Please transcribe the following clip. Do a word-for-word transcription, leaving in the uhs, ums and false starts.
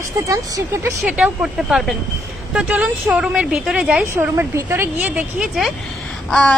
আসতে চান সেক্ষেত্রে সেটাও করতে পারবেন। তো চলুন শোরুমের ভিতরে যাই, শোরুমের ভিতরে গিয়ে দেখি যে।